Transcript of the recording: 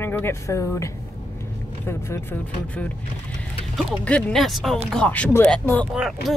Gonna go get food. Food, food, food, food, food. Oh goodness, oh gosh.